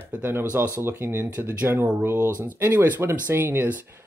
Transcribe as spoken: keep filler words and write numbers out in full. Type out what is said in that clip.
But then I was also looking into the general rules. And anyways, what I'm saying is